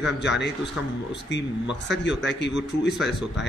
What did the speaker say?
हम जाने तो उसकी मकसद ये होता है कि वो ट्रू इस वजह से होता है।